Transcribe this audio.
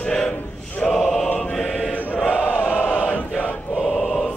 Що ми браття.